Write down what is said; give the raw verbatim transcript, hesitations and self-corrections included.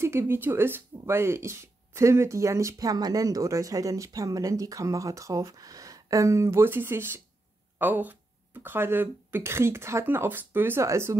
Video ist, weil ich filme die ja nicht permanent oder ich halte ja nicht permanent die Kamera drauf, ähm, wo sie sich auch gerade bekriegt hatten aufs Böse, also.